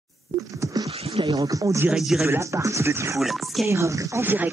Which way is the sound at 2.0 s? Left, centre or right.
Centre.